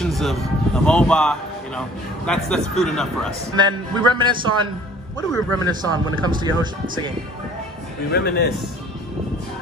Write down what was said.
Of Oba, you know, that's food enough for us. And then we reminisce on, what do we reminisce on when it comes to Yahowsha singing? We reminisce.